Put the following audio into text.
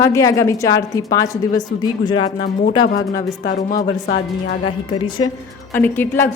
વિભાગે આગામી 4થી 5 દિવસ સુધી ગુજરાતના મોટા ભાગના વિસ્તારોમાં વરસાદની આગાહી કરી છે અને કેટલાક